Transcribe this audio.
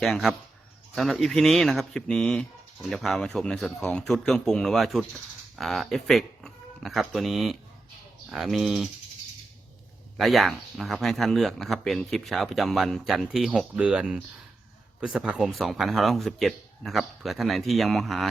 แจ้งครับสำหรับ EP นี้นะครับคลิปนี้ผมจะพามาชมในส่วนของชุดเครื่องปรุงหรือว่าชุด เอฟเฟกต์นะครับตัวนี้ มี หลายอย่างนะครับให้ท่านเลือกนะครับ เป็นคลิปเช้าประจำวันจันทร์ที่ 6 เดือน พฤษภาคม 2567 นะครับเผื่อท่านไหนที่ยังมองหา